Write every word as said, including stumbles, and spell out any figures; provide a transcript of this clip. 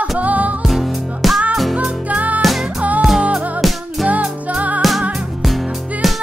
But I've forgotten all of your love charm. I feel.